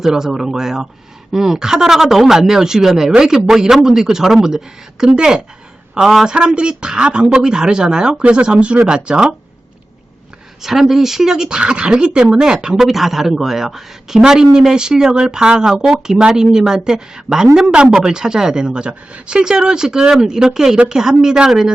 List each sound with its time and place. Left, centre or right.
0.0 s speech: centre
10.6 s speech: centre